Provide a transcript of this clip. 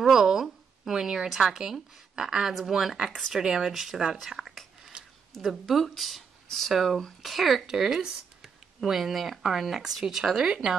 Roll when you're attacking. That adds 1 extra damage to that attack. The boot, so characters, when they are next to each other, it now